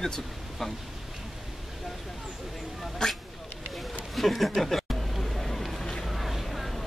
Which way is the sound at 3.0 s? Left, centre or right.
Left.